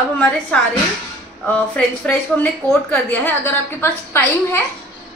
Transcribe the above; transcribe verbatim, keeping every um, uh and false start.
अब हमारे सारे फ्रेंच फ्राइज को हमने कोट कर दिया है। अगर आपके पास टाइम है।